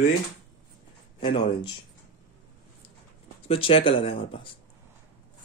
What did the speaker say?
Grey and orange. इसमें 6 colour है हमारे पास।